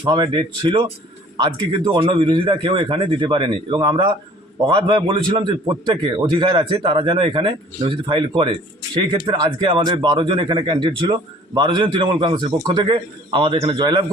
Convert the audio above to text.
ফর্মের ডেট ছিল। আজকে কিন্তু অন্য বিরোধীরা কেউ এখানে দিতে পারেনি এবং আমরা অগাধভাবে বলেছিলাম যে প্রত্যেকে অধিকার আছে, তারা যেন এখানে নমিনেশন ফাইল করে। সেই ক্ষেত্রে আজকে আমাদের 12 জন এখানে ক্যান্ডিডেট ছিল, 12 জন তৃণমূল কংগ্রেসের পক্ষ থেকে আমাদের এখানে জয়লাভ।